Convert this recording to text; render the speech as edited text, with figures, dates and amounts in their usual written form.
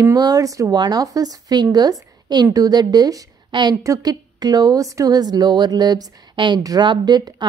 Immersed one of his fingers into the dish and took it close to his lower lips and rubbed it.